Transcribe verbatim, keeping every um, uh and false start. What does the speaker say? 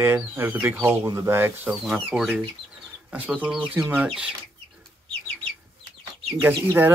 There was a big hole in the bag, so when I poured it, I spilled a little too much. You guys eat that up.